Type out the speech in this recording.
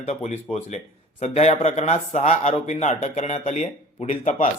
Police पोहोचले. सध्या या प्रकरणात सहा आरोपींना अटक करण्यात आली आहे. पुढील तपास.